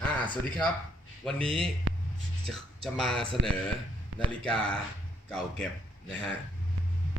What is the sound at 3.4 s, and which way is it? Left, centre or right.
Speech, right.